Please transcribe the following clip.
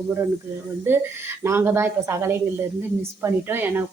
குமரனுக்கு வந்து நாங்கள் தான் இப்போ சகலைங்கள்லேருந்து மிஸ் பண்ணிட்டோம். ஏன்னா.